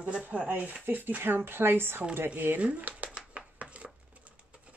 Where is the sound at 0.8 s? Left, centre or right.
Right.